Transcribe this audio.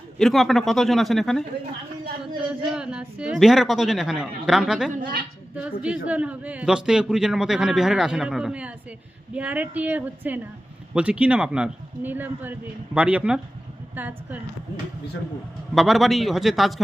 এরকম আপনারা কতজন আছেন এখানে? কতজন আছে? বিহারের কতজন এখানে গ্রামটাতে? 10-20 জন হবে। 10 থেকে 20 জনের মতো এখানে বিহারের আছেন আপনারা। এরকমই আছে, বিহারের টিয়ে হচ্ছে না। বলছি, কি নাম আপনার? নীলম পারভিন। বাড়ি আপনার? তাজখান। বাবার বাড়ি হচ্ছে তাজখান।